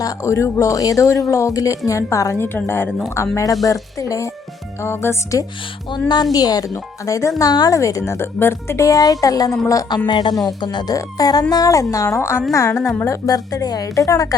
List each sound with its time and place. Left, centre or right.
0.0 s speech: left
3.3 s speech: left
4.8 s speech: left
5.9 s speech: left
6.3 s speech: left
7.8 s speech: left
10.1 s speech: left